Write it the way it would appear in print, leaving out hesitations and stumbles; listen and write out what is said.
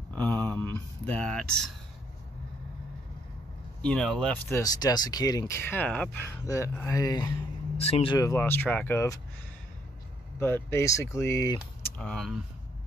That, you know, left this desiccating cap that I seem to have lost track of. But basically,